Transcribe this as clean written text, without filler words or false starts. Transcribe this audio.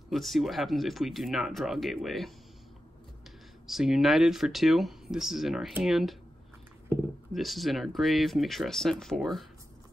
Let's see what happens if we do not draw a gateway. So United for 2. This is in our hand. This is in our grave. Make sure I sent 4.